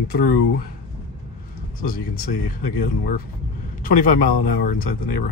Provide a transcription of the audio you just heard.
Through. So as you can see, again, we're 25 mile an hour inside the neighborhood.